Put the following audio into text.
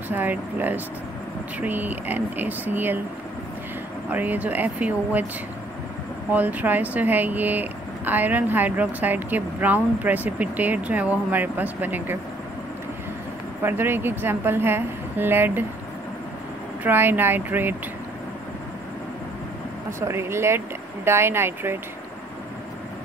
Plus 3 NaCl। और ये जो FeOH whole thrice जो है ये आयरन हाइड्रोक्साइड के ब्राउन प्रेसिपिटेट जो है वो हमारे पास बनेंगे। फर्दर एक एग्जांपल है lead trinitrate, sorry lead dinitrate।